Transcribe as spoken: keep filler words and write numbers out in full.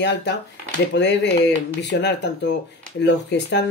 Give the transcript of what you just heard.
Alta de poder eh, visionar tanto los que están.